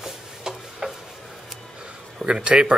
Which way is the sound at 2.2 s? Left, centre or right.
Right.